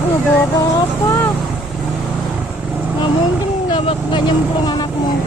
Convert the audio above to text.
Nggak bawa apa-apa. Nggak mungkin nggak nyemplung anakmu.